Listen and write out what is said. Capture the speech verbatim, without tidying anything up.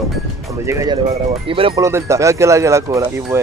Cuando llegue allá le va a grabar. Y miren por dónde está. Vean que larga la cola. Y bueno.